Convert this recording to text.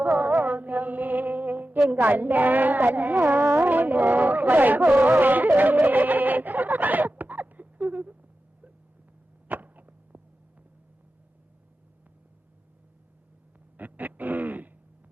எங்க அண்ணன் கல்யாண வைபோகமே.